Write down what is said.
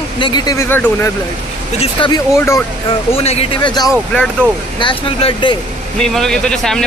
Negative is a donor blood. तो जिसका भी ओ नेगेटिव है, जाओ ब्लड दो, national blood day. नहीं, मगर ये तो जो सैम ने।